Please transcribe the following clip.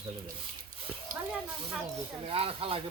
আর খালাই।